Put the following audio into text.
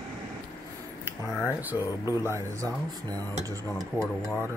Alright, so blue light is off. Now I'm just going to pour the water.